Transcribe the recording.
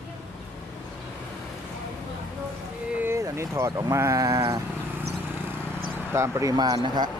ตอนนี้ถอดออกมา ตามปริมาณนะครับ